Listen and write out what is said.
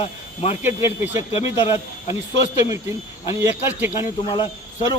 Market रेटपेक्षा कमी दरात आणि स्वस्त मिळतील आणि एकाच ठिकाणी तुम्हाला सर्व.